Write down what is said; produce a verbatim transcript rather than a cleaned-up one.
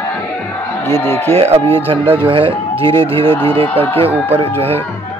ये देखिए, अब ये झंडा जो है धीरे धीरे धीरे करके ऊपर जो है।